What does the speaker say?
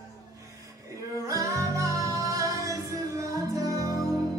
You realize it let down.